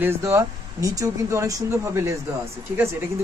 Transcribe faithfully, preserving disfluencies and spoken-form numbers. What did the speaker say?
Less দেওয়া, নিচেও কিন্তু অনেক সুন্দরভাবে লেস দেওয়া আছে, ঠিক আছে? এটা কিন্তু।